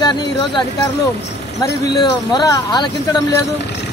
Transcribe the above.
కానీ ఈరోజు అధికారులు మరి వీళ్ళు మొర ఆలకించడం లేదు.